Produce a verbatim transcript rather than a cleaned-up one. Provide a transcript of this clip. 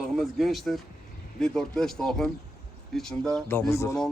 Gençtir. Bir dört beş takım içinde büyük Damızlık. olan.